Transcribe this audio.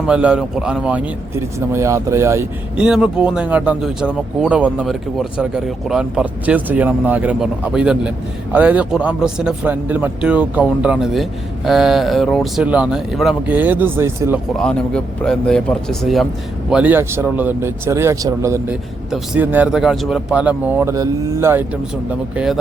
നമ്മളെല്ലാവരും ഖുർആൻ വാങ്ങി തിരിച്ച് നമ്മൾ യാത്രയായി. ഇനി നമ്മൾ പോകുന്ന എങ്ങോട്ടാണെന്ന് ചോദിച്ചാൽ നമ്മൾ കൂടെ വന്നവർക്ക് കുറച്ച് ആൾക്കാർക്ക് ഖുർആൻ പർച്ചേസ് ചെയ്യണമെന്ന് ആഗ്രഹം പറഞ്ഞു. അപ്പോൾ ഇതല്ലേ, അതായത് ഖുർആൻ പ്രസ്സിന്റെ ഫ്രണ്ടിൽ മറ്റൊരു കൗണ്ടറാണിത്, റോഡ് സൈഡിലാണ്. ഇവിടെ നമുക്ക് ഏത് സൈസിലുള്ള ഖുർആൻ നമുക്ക് എന്താ ചെയ്യുക, പർച്ചേസ് ചെയ്യാം. വലിയ അക്ഷരമുള്ളതുണ്ട്, ചെറിയ അക്ഷരമുള്ളതുണ്ട്. തഫ്സീർ നേരത്തെ കാണിച്ച പോലെ പല മോഡൽ എല്ലാ ഐറ്റംസും ഉണ്ട്. നമുക്ക്.